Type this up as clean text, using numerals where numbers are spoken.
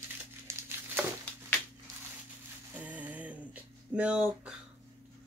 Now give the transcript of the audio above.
And milk.